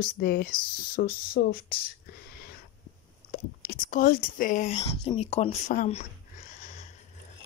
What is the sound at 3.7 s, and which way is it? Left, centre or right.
Speech, left.